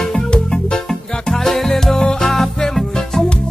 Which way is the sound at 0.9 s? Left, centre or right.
Centre.